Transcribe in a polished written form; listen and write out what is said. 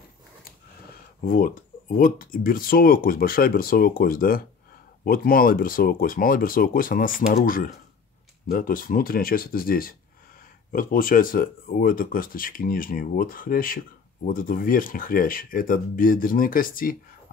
Вот. Вот берцовая кость, большая берцовая кость, да. Вот малая берцовая кость. Малая берцовая кость, она снаружи, да, то есть внутренняя часть это здесь. И вот получается у этой косточки нижней вот хрящик, вот это верхний хрящ, это от бедренной кости.